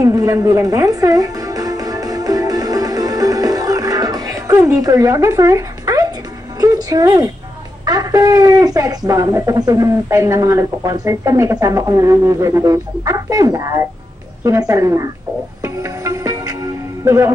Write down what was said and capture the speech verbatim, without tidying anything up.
Hindi lang bilang dancer, kundi choreographer at teacher. After Sex Bomb, ito kasi nung time na mga nagko-concert kami, kasama ko na ng New Generation. After that, kinasal na ako. Bigla.